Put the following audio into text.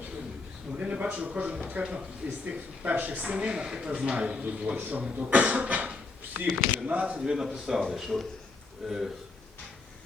Ну, вони не бачили, кожен конкретно із тих перших семи, наприклад, знає, Дозвольте. що ми тут. Всіх 13 ви написали, що.